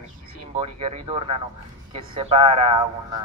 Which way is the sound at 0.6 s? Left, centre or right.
Centre.